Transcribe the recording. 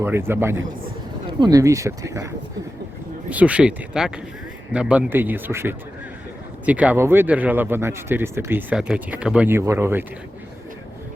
Говорить, забанять. Ну, не вішати, а сушити, так? На бантині сушити. Цікаво, видержала вона 450 этих кабанів воровитих.